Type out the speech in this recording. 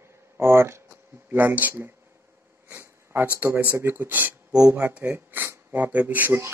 और लंच में। आज तो वैसे भी कुछ बहू भात है, वहाँ पे भी शूट।